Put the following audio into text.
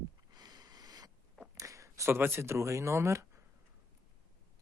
122 номер.